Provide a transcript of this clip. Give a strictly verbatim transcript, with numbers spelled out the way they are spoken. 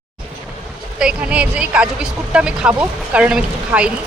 তো এখানে যে এই কাজু বিস্কুটটা আমি খাবো, কারণ আমি কিছু খাইনি।